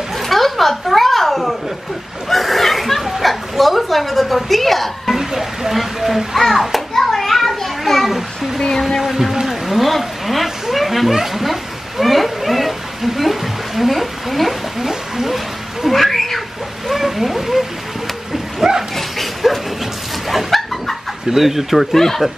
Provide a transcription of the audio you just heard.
That was my throat. Got clothesline with a tortilla. Oh, don't worry, I'll get them. Be in there with me. You lose your tortilla.